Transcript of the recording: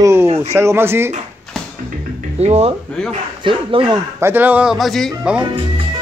Salgo, Maxi. ¿Sí vos? ¿Lo digo? Sí, lo mismo. Para este lado, Maxi, vamos.